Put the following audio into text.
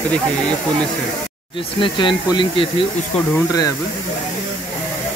तो देखिए ये पुलिस है, जिसने चेन पुलिंग की थी उसको ढूंढ रहे हैं अभी।